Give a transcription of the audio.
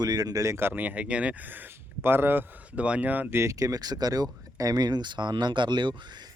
گلی ڈنڈے والیاں کرنیاں ہیگیاں نیں۔ پر دوائیاں دیکھ کے مکس کریو، ایویں نقصان نہ کر لیو۔